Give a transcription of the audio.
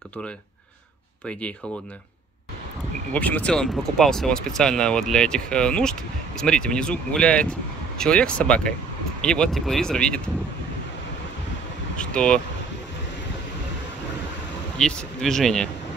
Которая, по идее, холодная. В общем и целом, покупался он специально вот для этих нужд. И смотрите, внизу гуляет человек с собакой. И вот тепловизор видит, что есть движение.